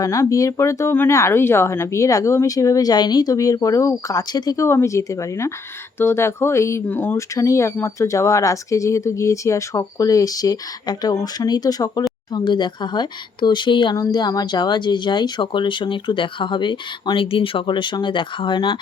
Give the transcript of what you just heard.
না। বিয়ের পরে তো মানে আরোই যাওয়া হয় না। বিয়ের আগেও আমি সেভাবে যাইনি, তো বিয়ের পরেও কাছে থেকেও আমি যেতে পারি না। তো দেখো এই অনুষ্ঠানেই একমাত্র যাওয়া। আর আজকে যেহেতু গিয়েছি আর সকলে এসছে, একটা অনুষ্ঠানেই তো সকলের সঙ্গে দেখা হয়, তো সেই আনন্দে আমার যাওয়া, যে যাই সকলের সঙ্গে একটু দেখা হবে, অনেক দিন সকলের সঙ্গে দেখা হয় না।